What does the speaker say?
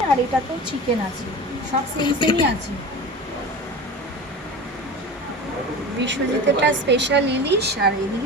আর এটাতেও চিকেন আছে, সব সেম সেমই আছে। বিশ্বজিতেরটা স্পেশাল ইলিশ, আর এদিকে।